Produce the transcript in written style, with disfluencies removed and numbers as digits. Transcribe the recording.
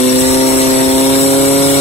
(no speech)